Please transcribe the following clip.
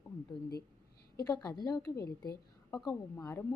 ఉంటుంది. ఇక కథలోకి వెళితే ఒక మారుమూల.